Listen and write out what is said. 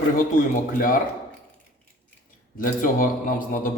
Приготуємо кляр. Для цього нам знадобиться.